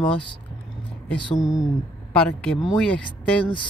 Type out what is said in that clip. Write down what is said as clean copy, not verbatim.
Es un parque muy extenso.